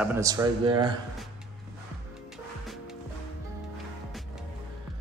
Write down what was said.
Cabinets right there.